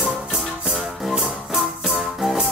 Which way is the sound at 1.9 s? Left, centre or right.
Centre.